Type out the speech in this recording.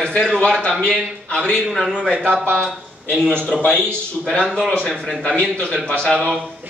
Tercer lugar también, abrir una nueva etapa en nuestro país, superando los enfrentamientos del pasado.